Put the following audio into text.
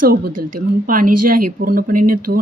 चव बदलते. म्हणून पाणी जे आहे पूर्णपणे निथळून.